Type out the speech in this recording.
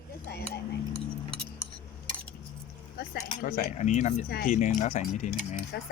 จะใส่อะไรไหม ก็ใส่ให้ ก็ใส่อันนี้น้ำ ใช่ ทีนึงแล้วใส่นี้ทีนึงไง ก็